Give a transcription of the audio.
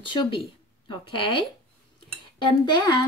To be, okay? And then